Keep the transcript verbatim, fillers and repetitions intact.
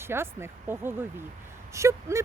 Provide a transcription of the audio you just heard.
Нещасних по голові, щоб не.